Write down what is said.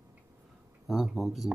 Ja, noch ein bisschen.